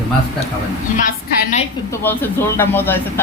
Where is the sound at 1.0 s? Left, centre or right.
Left.